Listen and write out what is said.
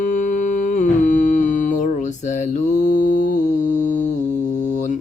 মুরসালুন।